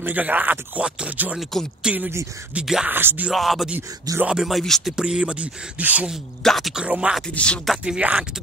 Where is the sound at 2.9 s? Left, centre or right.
Right.